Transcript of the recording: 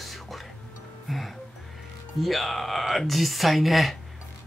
ですよ、これ。うん、いやー、実際ね。